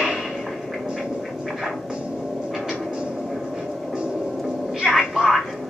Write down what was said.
Jackpot!